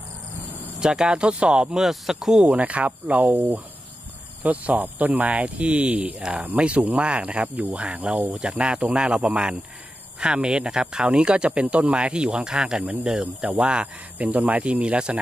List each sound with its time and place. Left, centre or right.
0.7 s speech: centre
2.4 s speech: right; by 13.5 s centre
13.6 s speech: right
14.1 s speech: right